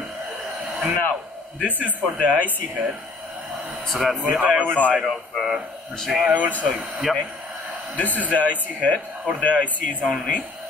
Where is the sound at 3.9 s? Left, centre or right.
Centre.